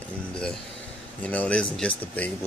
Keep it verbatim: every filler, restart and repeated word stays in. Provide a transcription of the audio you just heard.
And, uh, you know, it isn't just the Beyblade.